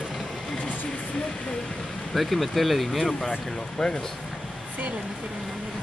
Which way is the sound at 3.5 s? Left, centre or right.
Centre.